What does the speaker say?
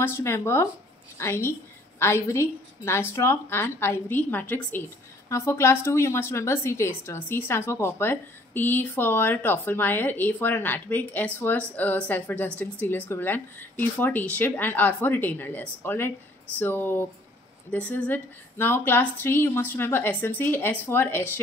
Must remember INE, Ivory, Nystrom and Ivory Matrix 8. Now for class 2, you must remember C taster. C stands for copper, T for Tofflemire, A for anatomic, S for self-adjusting steel equivalent, T for T-shaped and R for retainerless. Alright, so this is it. Now class 3, you must remember SMC, S for S-shaped.